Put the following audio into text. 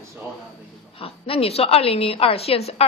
时候呢？好，那你说2002，现在是二。